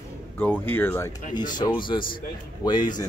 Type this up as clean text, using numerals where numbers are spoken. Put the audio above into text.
Go here. Like, he shows us ways.